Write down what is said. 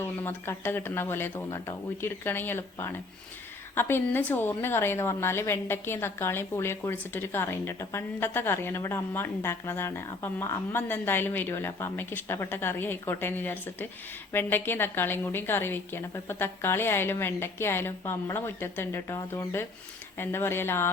തോന്നും, അത് കട്ട കിട്ടുന്ന പോലെ തോന്നും കേട്ടോ. ഊറ്റിയെടുക്കുകയാണെങ്കിൽ എളുപ്പമാണ്. അപ്പോൾ ഇന്ന് ചോറിന് കറിയെന്ന് പറഞ്ഞാൽ വെണ്ടയ്ക്കയും തക്കാളിയും പുളിയൊക്കെ ഒഴിച്ചിട്ടൊരു കറിയുണ്ട് കേട്ടോ. പണ്ടത്തെ കറിയാണ്, ഇവിടെ അമ്മ ഉണ്ടാക്കുന്നതാണ്. അപ്പം അമ്മ അന്ന് എന്തായാലും വരുമല്ലോ. അപ്പോൾ അമ്മയ്ക്ക് ഇഷ്ടപ്പെട്ട കറി ആയിക്കോട്ടെ എന്ന് വിചാരിച്ചിട്ട് വെണ്ടയ്ക്കയും തക്കാളിയും കൂടിയും കറി വെക്കുകയാണ്. അപ്പോൾ ഇപ്പോൾ തക്കാളി ആയാലും വെണ്ടയ്ക്ക ആയാലും ഇപ്പോൾ നമ്മളെ മുറ്റത്തുണ്ട് കേട്ടോ. അതുകൊണ്ട് എന്താ പറയുക,